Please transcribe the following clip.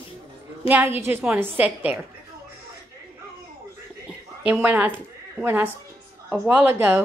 Now you just want to sit there. And when I a while ago,